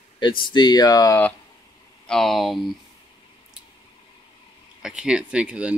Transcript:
It's the, I can't think of the